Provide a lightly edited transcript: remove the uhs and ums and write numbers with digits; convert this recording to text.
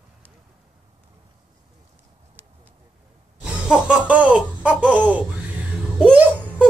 Ho, ho, ho, ho. Woo!